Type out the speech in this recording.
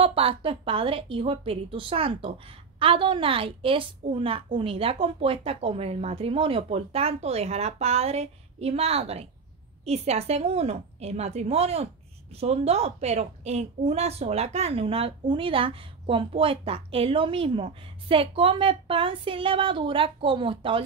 Pacto es Padre, Hijo, Espíritu Santo. Adonai es una unidad compuesta como en el matrimonio, por tanto dejará padre y madre y se hacen uno. El matrimonio son dos, pero en una sola carne, una unidad compuesta. Es lo mismo. Se come pan sin levadura como está